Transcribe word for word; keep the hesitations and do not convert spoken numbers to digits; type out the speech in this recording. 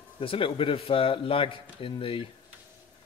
There's a little bit of uh, lag in the